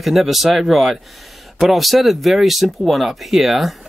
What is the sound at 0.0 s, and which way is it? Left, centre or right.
Speech, centre.